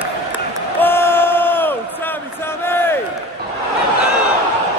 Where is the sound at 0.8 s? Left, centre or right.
Centre.